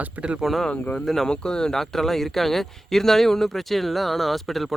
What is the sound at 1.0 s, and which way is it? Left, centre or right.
Speech, centre.